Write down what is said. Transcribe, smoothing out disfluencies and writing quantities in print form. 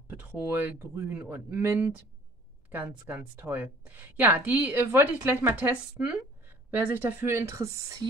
Petrol, Grün und Mint. Ganz, ganz toll. Ja, die wollte ich gleich mal testen. Wer sich dafür interessiert.